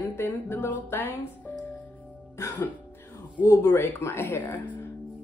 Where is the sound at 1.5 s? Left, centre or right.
Left.